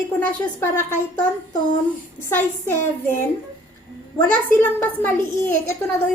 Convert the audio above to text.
Ko na shoes para kay Tonton, size 7. Wala silang mas maliit. Ito na daw.